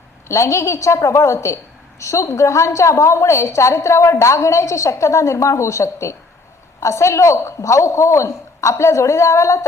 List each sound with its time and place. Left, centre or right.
0.3 s a woman's voice: left